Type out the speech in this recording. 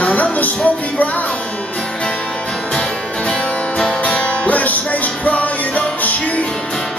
On the smoky ground, where snakes crawl, you don't cheat.